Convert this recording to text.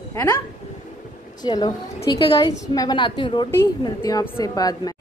है ना। चलो ठीक है गाइज, मैं बनाती हूँ रोटी, मिलती हूँ आपसे बाद में।